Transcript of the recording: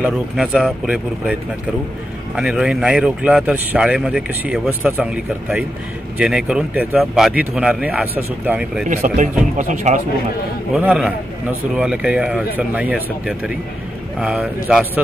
रोखण्याचा पुरेपूर प्रयत्न करू आणि नाही रोखला तर शाळेमध्ये कशी व्यवस्था चांगली करता येईल जेणेकरून त्याचा बाधित होणार नाही असा सुद्धा आम्ही प्रयत्न 27 जूनपासून शाळा सुरू होणार. होणार ना, न सुरू व्हायला काही अडचण नाही आहे सध्या तरी. जास्त.